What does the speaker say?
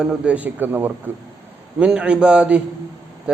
ഉദ്ദേശിക്കുന്നവർക്ക്, മിൻ ഇബാദി.